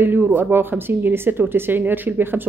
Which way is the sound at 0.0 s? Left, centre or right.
Right.